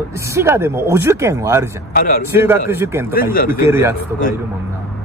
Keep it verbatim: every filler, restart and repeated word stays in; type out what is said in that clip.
滋賀でもお受験はあるじゃん。あるある。中学受験とか受けるやつとかいるもんな。